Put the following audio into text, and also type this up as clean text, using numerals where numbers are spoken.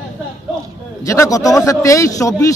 Jeta goto bosor 23, 24,